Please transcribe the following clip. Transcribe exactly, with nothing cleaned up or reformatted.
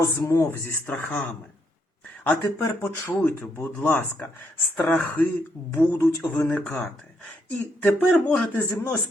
Розмов зі страхами. А тепер почуйте, будь ласка, страхи будуть виникати. І тепер можете зі мною.